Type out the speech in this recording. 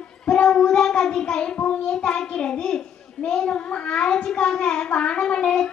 புற ஊதா கதிர்கள் பூமியை தாக்கிறது. மேலும் ஆராய்ச்சிக்காக வானமண்டலத்தில்.